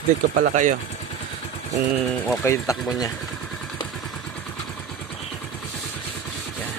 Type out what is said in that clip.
Update ko pala kayo kung okay yung takbo niya. Yan.